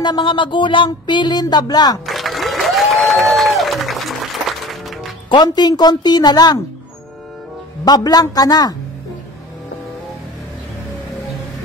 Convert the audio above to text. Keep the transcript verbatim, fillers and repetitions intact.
Ng mga magulang, fill in the blank. Konting-konti na lang. Bablang ka na.